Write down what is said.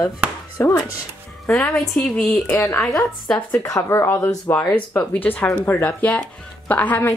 Love so much. And then I have my TV, and I got stuff to cover all those wires, but we just haven't put it up yet. But I have my